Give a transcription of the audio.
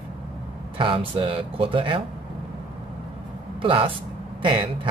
times a quarter L plus 10